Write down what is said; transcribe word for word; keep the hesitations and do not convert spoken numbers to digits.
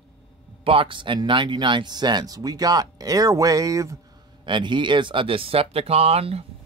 bucks and ninety-nine cents. We got Airwave, and he is a Decepticon.